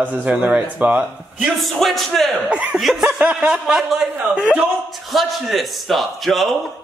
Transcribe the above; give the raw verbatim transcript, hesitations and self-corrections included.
Houses are in the right spot. You switched them! You switched my lighthouse. Don't touch this stuff, Joe!